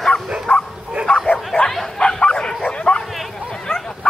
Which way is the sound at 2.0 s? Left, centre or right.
Left.